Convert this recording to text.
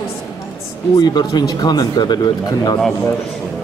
Ու ի վերջո ինչքան են տևելու այդ քննարկումները։